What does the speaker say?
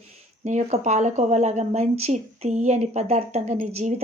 నీ యొక్క పాలకోవలాగా మంచి తీయని పదార్థంగా నీ జీవితం.